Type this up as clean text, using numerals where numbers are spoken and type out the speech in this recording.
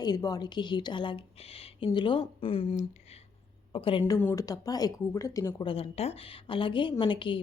ఇది బాడీకి హీట్. అలాగే ఇందులో ఒక 2-3 తప్ప ఎక్కువ కూడా తినకూడదంట. అలాగే మనకి.